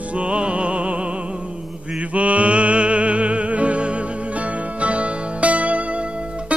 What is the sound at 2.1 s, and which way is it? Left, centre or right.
Music, right.